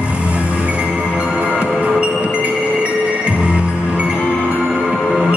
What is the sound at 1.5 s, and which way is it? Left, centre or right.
Music, right.